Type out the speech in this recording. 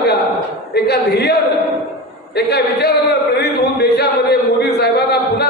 एका ध्येयानं, एका विचारानं प्रेरित होऊन देशामध्ये मोदी साहेबांना पुन्हा.